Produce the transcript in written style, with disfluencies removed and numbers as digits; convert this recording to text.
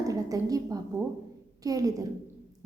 ತಂಗಿ ಪಾಪು? ಕೇಳಿದರು.